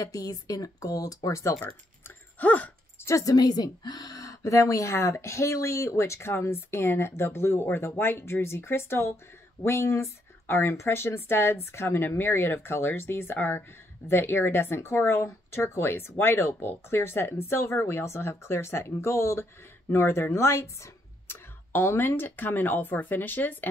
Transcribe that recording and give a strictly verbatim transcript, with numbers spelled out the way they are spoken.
Get these in gold or silver. Huh, it's just amazing. But then we have Haley, which comes in the blue or the white Druzy crystal. Wings, our impression studs come in a myriad of colors. These are the iridescent coral, turquoise, white opal, clear set in silver. We also have clear set in gold, northern lights, almond come in all four finishes.